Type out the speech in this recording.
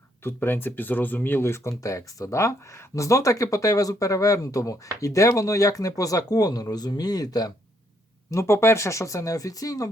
Тут, в принципі, зрозуміло із контексту, да? Ну, знов таки по Тейвазу перевернутому. Іде воно як не по закону, розумієте? Ну, по-перше, що це неофіційно.